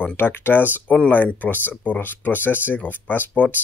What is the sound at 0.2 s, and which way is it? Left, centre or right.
Speech, left.